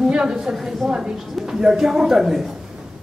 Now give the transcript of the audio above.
De cette maison avec vous. Il y a 40 années.